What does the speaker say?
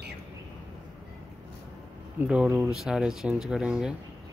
Door वोर सारे change करेंगे।